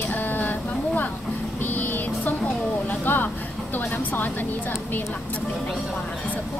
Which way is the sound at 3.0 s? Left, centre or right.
Left.